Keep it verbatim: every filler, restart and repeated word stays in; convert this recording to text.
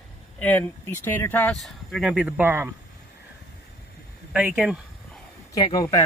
And these tater tots, they're gonna be the bomb. Bacon, can't go bad.